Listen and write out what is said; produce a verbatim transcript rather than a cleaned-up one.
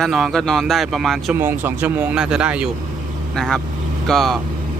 ถ้านอนก็นอนได้ประมาณชั่วโมงสองชั่วโมงน่าจะได้อยู่ นะครับ ก็